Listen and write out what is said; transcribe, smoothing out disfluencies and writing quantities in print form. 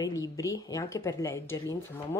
I libri e anche per leggerli, insomma.